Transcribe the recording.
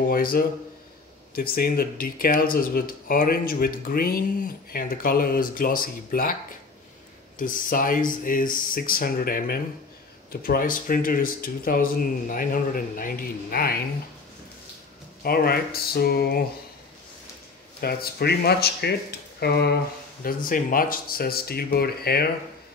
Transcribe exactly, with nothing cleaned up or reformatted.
Visor. They've seen the decals is with orange with green and the color is glossy black. The size is six hundred millimeters. The price printed is two thousand nine hundred ninety-nine. All right, so that's pretty much it. Uh, doesn't say much. It says Steelbird Air.